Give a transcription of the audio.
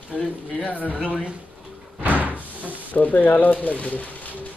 टोपे घालावंच लागते रे.